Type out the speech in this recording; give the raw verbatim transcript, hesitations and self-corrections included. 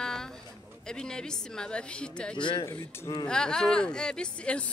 Ebino ebisima babiyita ki?